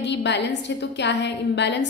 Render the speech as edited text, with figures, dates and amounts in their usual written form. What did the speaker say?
Balanced है तो क्या है, इम्बैलेंस।